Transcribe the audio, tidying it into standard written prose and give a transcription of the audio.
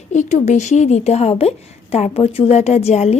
একটু বেশিই দিতে হবে। তারপর চুলাটা জ্বালিয়ে।